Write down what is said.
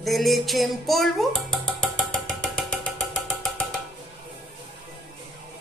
De leche en polvo.